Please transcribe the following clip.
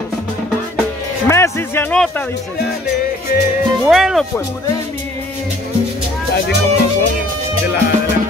Messi se anota, dice. Bueno, pues. Así como son de la.